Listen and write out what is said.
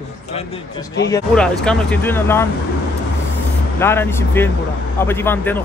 Kein Ding, kein Ich gehe hier, Bruder, ich kann euch den Dönerladen leider nicht empfehlen, Bruder. Aber die waren dennoch.